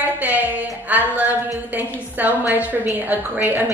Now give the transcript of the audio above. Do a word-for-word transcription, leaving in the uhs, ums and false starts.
Birthday. I love you. Thank you so much for being a great, amazing